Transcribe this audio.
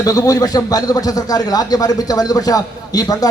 ബഹുഭൂരിപക്ഷം വലതുപക്ഷ സർക്കാരുകൾ ആദ്യം ആരംഭിച്ച വലതുപക്ഷ ഈ പങ്കാളി.